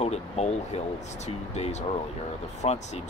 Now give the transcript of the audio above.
Molehills 2 days earlier. The front seems